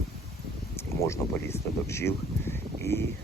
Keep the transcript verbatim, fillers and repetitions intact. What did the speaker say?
Можна полізти до бджіл і.